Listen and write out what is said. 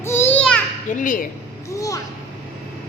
ಎಲ್ಲಿ?